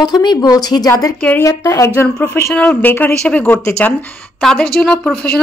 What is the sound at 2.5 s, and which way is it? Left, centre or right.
Speech, left.